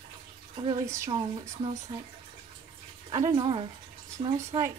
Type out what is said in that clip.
Really strong. It smells like, I don't know. It smells like